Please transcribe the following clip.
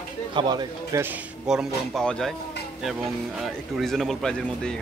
খাবার ফ্রেশ গরম গরম পাওয়া যায় এবং একটু রিজনেবল প্রাইসের মধ্যেই।